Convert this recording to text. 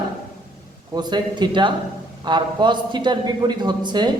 Cosec theta, আর কস থিটার বিপরীত হচ্ছে।